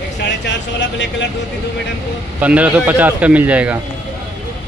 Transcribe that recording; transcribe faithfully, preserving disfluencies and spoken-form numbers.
साढ़े चार सौ वाला ब्लैक कलर दो दो मैडम को। पंद्रह सौ पचास का मिल जाएगा।